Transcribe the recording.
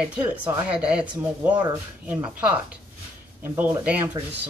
Add to it, so I had to add some more water in my pot and boil it down for just a